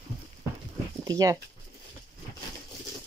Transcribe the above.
Это я.